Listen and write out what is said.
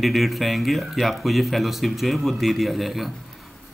Candidate रहेंगे कि आपको ये फेलोशिप जो है वो दे दिया जाएगा।